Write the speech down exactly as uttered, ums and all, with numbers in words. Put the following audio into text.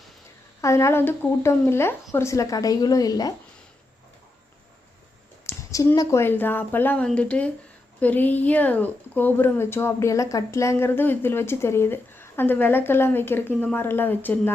அதனால் வந்து கூட்டம் இல்லை, ஒரு சில கடைகளும் இல்லை. சின்ன கோயில் தான். அப்போல்லாம் வந்துட்டு பெரிய கோபுரம் வச்சோம் அப்படியெல்லாம் கட்டலைங்கிறது இதில் வச்சு தெரியுது. அந்த விளக்கெல்லாம் வைக்கிறதுக்கு இந்த மாதிரிலாம் வச்சுருந்தாங்க.